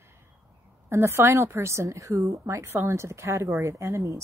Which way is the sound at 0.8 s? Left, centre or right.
Right.